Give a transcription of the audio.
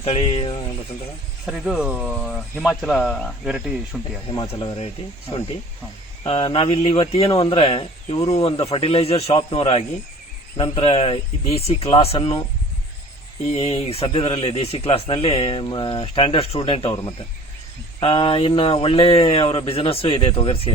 ತಳಿ ಬಸಂತ? ಸರ್, ಇದು ಹಿಮಾಚಲ ವೆರೈಟಿ ಶುಂಠಿ ಅದು. ಹಿಮಾಚಲ ವೆರೈಟಿ ಶುಂಠಿ. ನಾವಿಲ್ಲಿ ಇವತ್ತೇನು ಅಂದ್ರೆ, ಇವರು ಒಂದು ಫರ್ಟಿಲೈಸರ್ ಶಾಪ್ನವರಾಗಿ ನಂತರ ಈ ದೇಸಿ ಕ್ಲಾಸನ್ನು ಈ ಸದ್ಯದರಲ್ಲಿ ದೇಸಿ ಕ್ಲಾಸ್ನಲ್ಲಿ ಸ್ಟ್ಯಾಂಡರ್ಡ್ ಸ್ಟೂಡೆಂಟ್ ಅವರು. ಮತ್ತೆ ಇನ್ನು ಒಳ್ಳೆ ಅವರ ಬಿಸ್ನೆಸ್ ಇದೆ ತೊಗರ್ಸಿ.